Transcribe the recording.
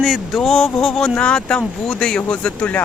Недовго вона там буде його затуляти.